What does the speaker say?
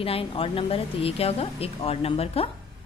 9 odd number है, तो ये क्या होगा, एक ऑड नंबर का।